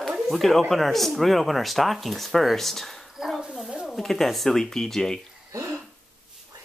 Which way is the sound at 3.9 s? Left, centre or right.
Centre.